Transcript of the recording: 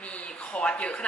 มีคอร์สเยอะขนาด